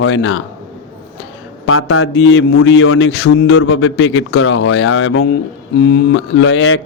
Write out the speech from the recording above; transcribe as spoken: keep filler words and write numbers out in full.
হয় না। পাতা দিয়ে মুড়িয়ে অনেক সুন্দরভাবে প্যাকেট করা হয় এবং এক।